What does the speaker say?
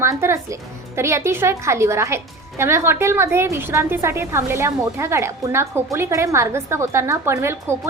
समांतर असले तरी अतिशय खालीवर आहे. त्यामुळे हॉटेलमध्ये विश्रांतीसाठी थांबलेल्या मोठ्या गाड्या पुन्हा खोपोलीकडे मार्गस्थ होताना पनवेल खोपोली.